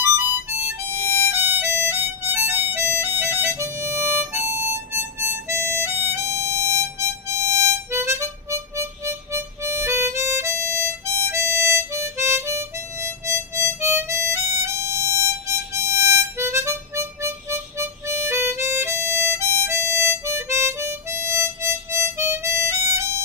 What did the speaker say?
(no speech)